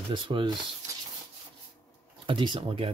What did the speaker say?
This was a decent look at.